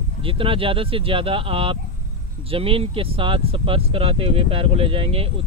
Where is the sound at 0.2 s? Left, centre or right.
Right.